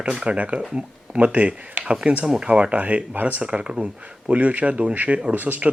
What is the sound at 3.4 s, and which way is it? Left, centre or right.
Speech, right.